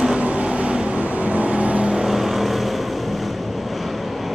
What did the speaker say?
(no speech)